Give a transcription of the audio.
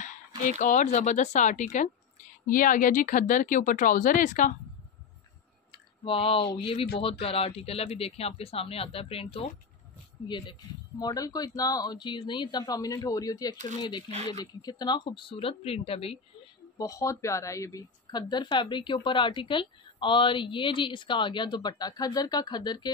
एक और ज़बरदस्त सा आर्टिकल ये आ गया जी, खद्दर के ऊपर ट्राउज़र है इसका। वाह, ये भी बहुत प्यारा आर्टिकल है। अभी देखें आपके सामने आता है प्रिंट, तो ये देखें मॉडल को इतना चीज़ नहीं इतना प्रोमिनेंट हो रही होती है एक्चुअल में। ये देखें कितना खूबसूरत प्रिंट है भाई, बहुत प्यारा है ये भी, खद्दर फैब्रिक के ऊपर आर्टिकल। और ये जी इसका आ गया दुपट्टा खद्दर का, खद्दर के।